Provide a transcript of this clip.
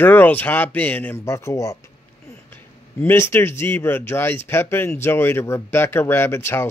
Girls hop in and buckle up. Mr. Zebra drives Peppa and Zoe to Rebecca Rabbit's house.